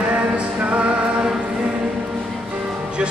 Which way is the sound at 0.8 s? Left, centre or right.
Right.